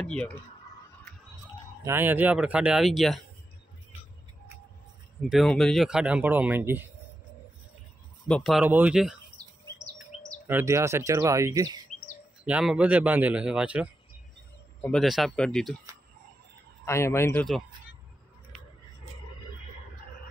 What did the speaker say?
હવે અહીંયા જે આપણે ખાડે આવી ગયા, ભેહું બધી જો ખાડામાં પડવા માંડી. બફારો બહુ છે, અડધી આ સાઈડ ચરવા આવી ગઈ. આમાં બધે બાંધેલો છે વાછરો, તો બધે સાફ કરી દીધું. અહીંયા બાંધ્યો તો.